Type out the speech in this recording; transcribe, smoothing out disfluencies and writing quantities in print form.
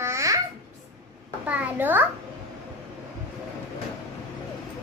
పాలు.